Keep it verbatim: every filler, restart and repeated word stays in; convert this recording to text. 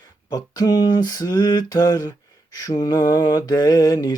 Bakın star şuna denir.